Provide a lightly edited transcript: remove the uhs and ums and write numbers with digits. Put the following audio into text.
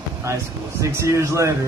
High school, 6 years later.